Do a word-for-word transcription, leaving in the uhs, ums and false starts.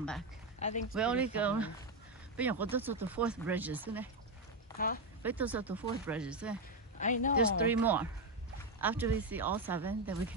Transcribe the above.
Back. I think We only go. But you go to the fourth bridge, isn't it? Huh? We go to the fourth bridge, isn't it? I know. There's three more. After we see all seven, then we can.